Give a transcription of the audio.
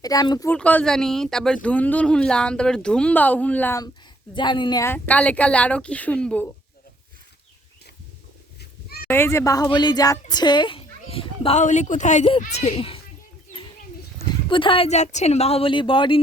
এটা আমি ফুলকল জানি, তারপর ধুন্দুল শুনলাম, তারপর ধুমবাও শুনলাম, জানি না কালে কালে আরো কি শুনবো। এই যে বাহুবলী যাচ্ছে, বাহুবলী কোথায় যাচ্ছে, কোথায় যাচ্ছেন বাহুবলী? বডি।